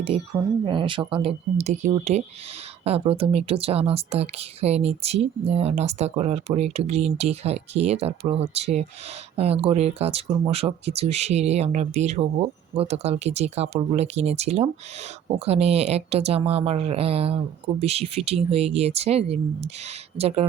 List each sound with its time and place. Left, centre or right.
0.1 s speech: right